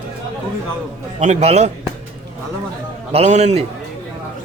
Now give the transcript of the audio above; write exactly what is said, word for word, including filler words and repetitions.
খুবই ভালো। অনেক ভালো। ভালো মানে ভালো মানেননি?